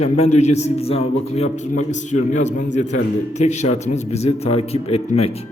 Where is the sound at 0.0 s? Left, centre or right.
Left.